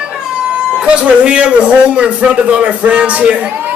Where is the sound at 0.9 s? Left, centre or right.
Centre.